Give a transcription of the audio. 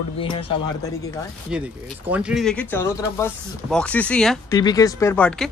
भी है, सब हर तरीके का है। ये देखिए इस क्वांटिटी देखिए, चारों तरफ बस बॉक्सेस ही है टीवी के स्पेयर पार्ट के।